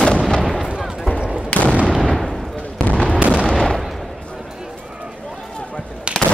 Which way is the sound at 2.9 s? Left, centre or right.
Left.